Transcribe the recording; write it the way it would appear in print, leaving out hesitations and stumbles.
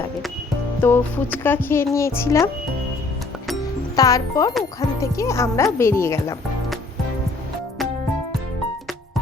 লাগে। তো ফুচকা খেয়ে নিয়েছিলাম, তারপর ওখান থেকে আমরা বেরিয়ে গেলাম।